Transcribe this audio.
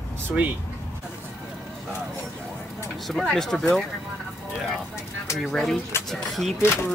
Sweet. So, Mr. Bill, Yeah. Are you ready to keep it